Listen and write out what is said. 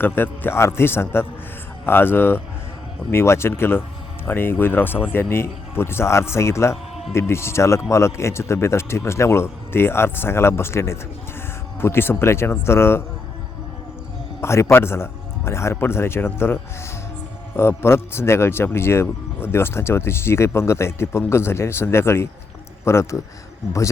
करतात, ते अर्थही सांगतात. आज मी वाचन केलं आणि गोविंदराव सावंत यांनी पोथीचा अर्थ सांगितला. दिंडीचे चालक मालक यांची तब्येत आज ठीक नसल्यामुळं ते अर्थ सांगायला बसले नाहीत. पोथी संपल्याच्यानंतर हरिपाठ झाला आणि हरिपाठ झाल्याच्यानंतर परत संध्याकाळची आपली जे देवस्थानच्या वतीची जी काही पंगत आहे ती पंगत झाली आणि संध्याकाळी परत भजन.